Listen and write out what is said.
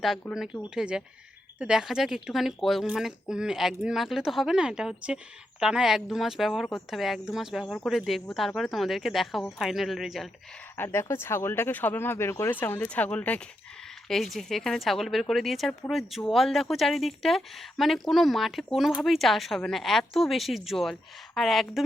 দাগগুলো নাকি উঠে যায়। তো দেখা যাক একটুখানি, মানে একদিন মাখলে তো হবে না, এটা হচ্ছে টানা 1-2 মাস ব্যবহার করতে হবে। 1-2 মাস ব্যবহার করে দেখবো, তারপরে তোমাদেরকে দেখাবো ফাইনাল রেজাল্ট। আর দেখো ছাগলটাকে সবে মা বের করেছে, আমাদের ছাগলটাকে। এই যে এখানে ছাগল বের করে দিয়েছে। আর পুরো জল দেখো চারিদিকটায়, মানে কোনো মাঠে কোনোভাবেই চাষ হবে না, এত বেশি জল। আর একদম।